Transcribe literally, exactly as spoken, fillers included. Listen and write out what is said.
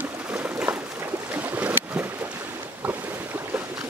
(no speech)